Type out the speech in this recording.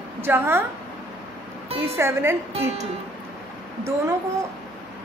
जहां E7 and E2 दोनों को।